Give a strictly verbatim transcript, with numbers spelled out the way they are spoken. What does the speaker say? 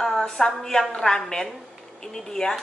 Uh, Samyang Ramen. Ini dia.